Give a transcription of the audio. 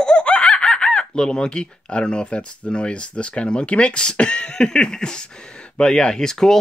Little monkey. I don't know if that's the noise this kind of monkey makes. But yeah, he's cool.